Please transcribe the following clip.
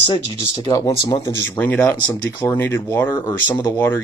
Said, you just take it out once a month and just wring it out in some dechlorinated water or some of the water